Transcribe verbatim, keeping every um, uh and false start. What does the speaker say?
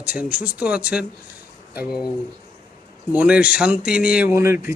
আছেন, সুস্থ আছেন এবং মনের শান্তি নিয়ে মনের।